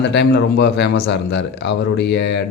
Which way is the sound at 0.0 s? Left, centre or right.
Left.